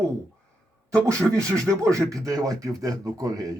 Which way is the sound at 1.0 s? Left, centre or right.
Right.